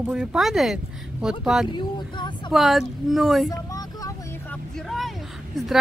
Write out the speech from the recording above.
Обуви падает. Вот по одной. Сама главное их обдирает.